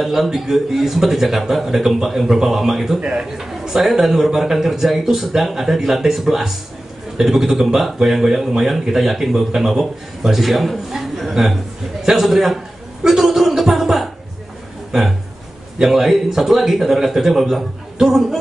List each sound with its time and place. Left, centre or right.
0.0 s speech: centre
3.0 s a man's voice: centre
13.0 s a sound: centre
15.8 s speech: centre